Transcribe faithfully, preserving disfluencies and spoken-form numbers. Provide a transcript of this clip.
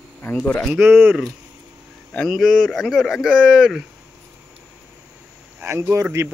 Anggur, anggur. Anggur, anggur, anggur. Anggur di.